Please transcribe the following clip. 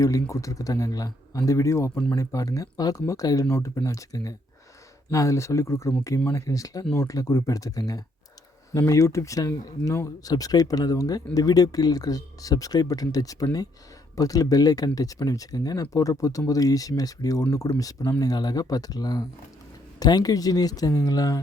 Link கொடுத்துருக்க தங்கங்களா. அந்த video open பண்ணி பாருங்கள். பார்க்கும்போது கையில் நோட்டு பெண்ணை வச்சுக்கோங்க. நான் அதில் சொல்லிக் கொடுக்குற முக்கியமான ஹிண்ட்ஸில் நோட்டில் குறிப்பு எடுத்துக்கோங்க. நம்ம யூடியூப் சேனல் இன்னும் சப்ஸ்கிரைப் பண்ணாதவங்க இந்த வீடியோ கீழே இருக்கிற subscribe button touch பண்ணி பக்கத்தில் bell icon touch பண்ணி வச்சுக்கோங்க. நான் போடுற புத்தம்புது easy maths video ஒன்று கூட மிஸ் பண்ணாமல் நீங்கள் அழகாக பார்த்துடலாம். Thank you genius தங்கங்களா.